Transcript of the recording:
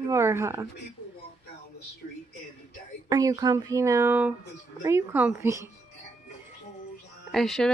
Vorha. Are you comfy now? Are you comfy? I should